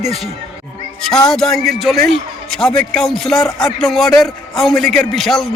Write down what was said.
দেশি। শাহ জাহাঙ্গীর জলিল, সাবেক কাউন্সিলর, ৮ নং ওয়ার্ডের আওয়ামী লীগের বিশাল।